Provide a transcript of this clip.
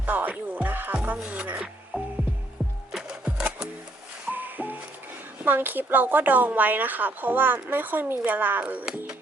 ต่ออยู่นะคะ ก็มีนะ บางคลิปเราก็ดองไว้นะคะ เพราะว่าไม่ค่อยมีเวลาเลย